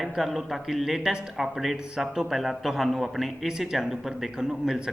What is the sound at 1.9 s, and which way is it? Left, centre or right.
Speech, centre.